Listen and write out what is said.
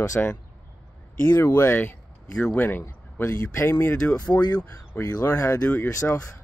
What I'm saying? Either way, you're winning. Whether you pay me to do it for you or you learn how to do it yourself.